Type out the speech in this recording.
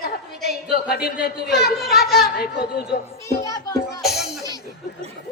तुम्ही ते. जो खटीम जाय तू. हा, तू राजा. नाही खोदू जो.